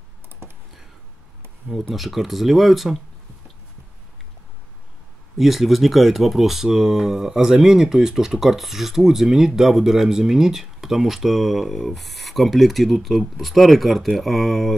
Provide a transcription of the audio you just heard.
Вот наши карты заливаются. Если возникает вопрос о замене, то есть то, что карта существует, заменить, да, выбираем заменить, потому что в комплекте идут старые карты, а